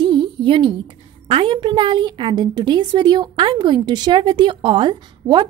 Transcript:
Unique. I am Pranali and in today's video I am going to share with you all what